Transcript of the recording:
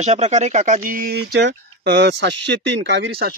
अशा प्रकारे काकाजीचं 703 कावेरी 700.